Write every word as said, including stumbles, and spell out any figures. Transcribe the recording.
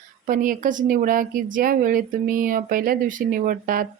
पण एकच निवडा की ज्यावेळी तुम्ही पहिल्या दिवशी निवडतात.